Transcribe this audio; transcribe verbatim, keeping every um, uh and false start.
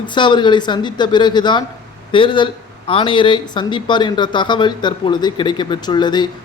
அமித்ஷா அவர்களை சந்தித்த பிறகுதான் தேர்தல் ஆணையரை சந்திப்பார் என்ற தகவல் தற்பொழுது கிடைக்கப்பெற்றுள்ளது.